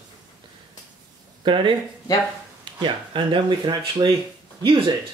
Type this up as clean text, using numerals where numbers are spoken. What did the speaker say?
Good idea? Yep. Yeah, and then we can actually use it.